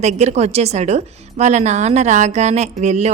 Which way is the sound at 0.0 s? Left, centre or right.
Right.